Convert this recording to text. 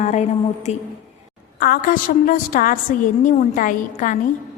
నారాయణమూర్తి. ఆకాశంలో స్టార్స్ ఎన్ని ఉంటాయి, కానీ.